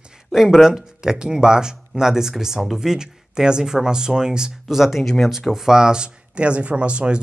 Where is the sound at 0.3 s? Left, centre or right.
Centre.